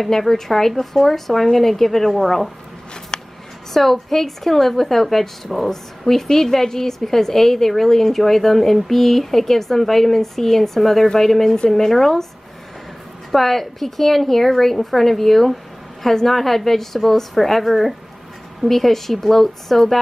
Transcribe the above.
I've never tried before, so I'm going to give it a whirl. So pigs can live without vegetables. We feed veggies because A, they really enjoy them, and B, it gives them vitamin C and some other vitamins and minerals. But Pecan here, right in front of you, has not had vegetables forever because she bloats so bad.